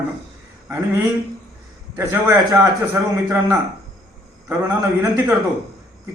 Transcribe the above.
आणि मी त्याच्या वयाच्या आजच्या सर्व मित्रांना, तरुणांना विनंती करतो. की.